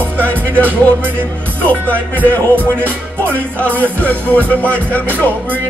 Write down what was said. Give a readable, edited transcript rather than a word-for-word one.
Night me dey road with it, no night me dey home with it. Police always search me when me might tell me don't breathe.